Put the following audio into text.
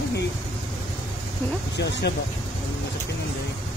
Siya ba? Ano sa kinan dahil?